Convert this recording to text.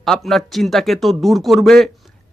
আপনার চিন্তাকে তো দূর করবে।